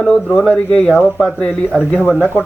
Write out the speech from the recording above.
ದ್ರೋಣರಿಗೆ ಯಾವ ಪಾತ್ರೆಯಲ್ಲಿ ಅರ್ಘ್ಯವನ್ನ ಕೊಟ್ಟ?